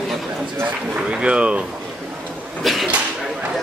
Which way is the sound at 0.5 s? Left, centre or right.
Right.